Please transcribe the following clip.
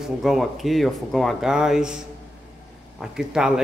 Fogão aqui, ó, fogão a gás. Aqui tá.